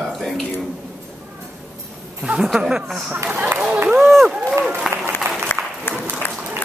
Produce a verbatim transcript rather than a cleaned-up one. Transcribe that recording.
Thank you. Thanks.